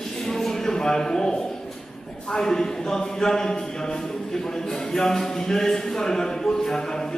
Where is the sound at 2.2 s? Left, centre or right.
Centre.